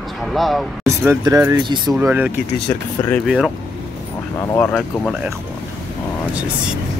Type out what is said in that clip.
تهلاو. بالنسبة للدراري اللي تيسولوا على ال kit اللي تركب في الريبيرو، حنا نوريكم الاخوان. هانت سيدي.